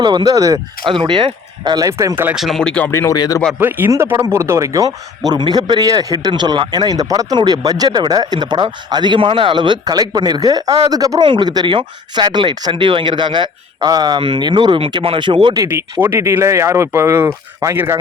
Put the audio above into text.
வந்து அது அதனுடைய லைஃப் டைம் கலெக்ஷனை முடிக்கும் அப்படின்னு ஒரு எதிர்பார்ப்பு. இந்த படம் பொறுத்த வரைக்கும் ஒரு மிகப்பெரிய ஹிட்டுன்னு சொல்லலாம். ஏன்னா இந்த படத்தினுடைய பட்ஜெட்டை விட இந்த படம் அதிகமான அளவு கலெக்ட் பண்ணியிருக்கு. அதுக்கப்புறம் உங்களுக்கு தெரியும், சேட்டலைட் சன் டிவி வாங்கியிருக்காங்க. இன்னொரு முக்கியமான விஷயம், ஓடிடியில் யாரும் இப்போ வாங்கியிருக்காங்க.